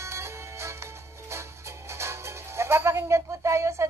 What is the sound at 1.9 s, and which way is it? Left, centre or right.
Speech, right.